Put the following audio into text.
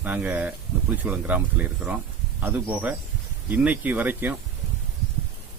நாங்கள் இந்த புளிச்சகுளம் கிராமத்தில் இருக்கிறோம். அதுபோக இன்னைக்கு வரைக்கும்.